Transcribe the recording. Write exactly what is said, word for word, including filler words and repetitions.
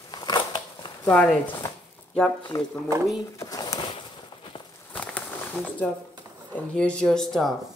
Got it. Yep, here's the movie. Your stuff, and here's your stuff.